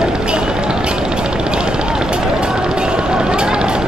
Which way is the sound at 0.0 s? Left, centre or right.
Right.